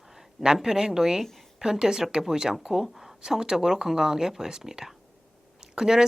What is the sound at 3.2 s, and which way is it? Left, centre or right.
A woman's voice, centre.